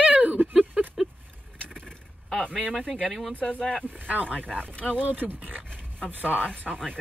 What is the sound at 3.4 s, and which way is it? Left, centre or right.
Speech, left.